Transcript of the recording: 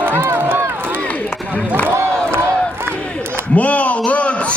Молодці!